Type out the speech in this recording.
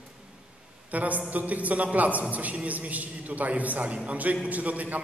Teraz do tych, co na placu, co się nie zmieścili tutaj w sali. Andrzejku, czy do tej kamery?